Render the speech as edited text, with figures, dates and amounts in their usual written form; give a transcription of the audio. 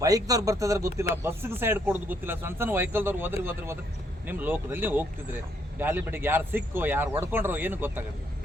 ಬೈಕ್ದವ್ರು ಬರ್ತಿದ್ರೆ ಗೊತ್ತಿಲ್ಲ, ಬಸ್ಸಿಗೆ ಸೈಡ್ ಕೊಡೋದು ಗೊತ್ತಿಲ್ಲ, ಸಣ್ಣ ಸಣ್ಣ ವೆಹಿಕಲ್ದವ್ರು ಹೋದ್ರಿ ಹೋದ್ರಿ ಹೋದ್ರೆ ನಿಮ್ಮ ಲೋಕದಲ್ಲಿ ನೀವು ಹೋಗ್ತಿದ್ರಿ. ಗಾಲಿ ಬಡಿಗೆ ಯಾರು ಸಿಕ್ಕೋ ಯಾರು ಹೊಡ್ಕೊಂಡ್ರೋ ಏನು ಗೊತ್ತಾಗೋದಿಲ್ಲ.